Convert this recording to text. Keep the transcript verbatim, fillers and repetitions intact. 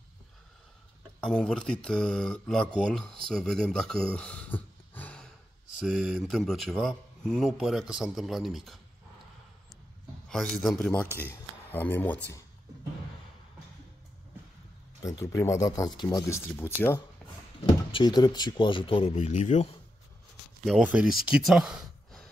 Am învârtit uh, la gol să vedem dacă se întâmplă ceva. Nu părea că s-a întâmplat nimic. Hai să dăm prima cheie. Am emoții. Pentru prima dată am schimbat distribuția. Ce-i drept și cu ajutorul lui Liviu. Mi-a oferit schița.